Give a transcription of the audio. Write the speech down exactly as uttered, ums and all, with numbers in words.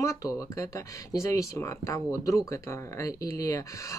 Стоматолог это, независимо от того, друг это или